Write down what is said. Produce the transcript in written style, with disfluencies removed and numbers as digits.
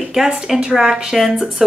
Guest interactions. So